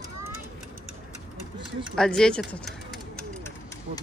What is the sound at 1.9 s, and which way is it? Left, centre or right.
Pigeon, centre.